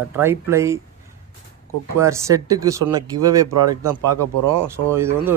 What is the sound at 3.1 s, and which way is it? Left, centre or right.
Speech, right.